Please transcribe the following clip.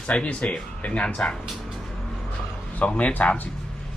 ไซส์พิเศษเป็นงานสั่ง2เมตร30